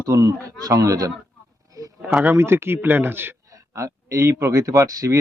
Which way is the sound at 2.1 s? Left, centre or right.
Right.